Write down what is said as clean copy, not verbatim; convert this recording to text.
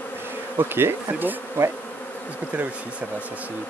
Ok. C'est bon? Ouais. De ce côté-là aussi, ça va, ça c'est.